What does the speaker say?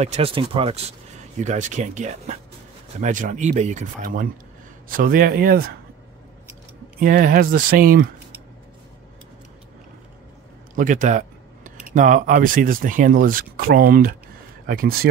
Like testing products you guys can't get. I imagine on eBay you can find one. So there, yeah, it has the same. Look at that. Now, obviously, the handle is chromed. I can see.